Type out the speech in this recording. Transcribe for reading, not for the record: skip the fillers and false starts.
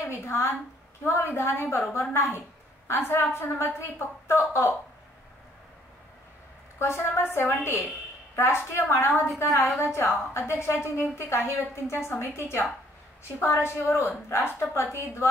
विधान किंवा विधाने बरोबर नाहीत? Answer option number 3, फक्त अ. Question number 78. राष्ट्रीय मानवाधिकार आयोगाच्या अध्यक्षाची नियुक्ती काही व्यक्तींच्या समितीच्या शिफारशीवरून राष्ट्रपतीद्वारे.